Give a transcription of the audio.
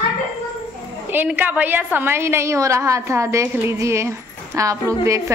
इनका भैया समय ही नहीं हो रहा था, देख लीजिए आप लोग देख।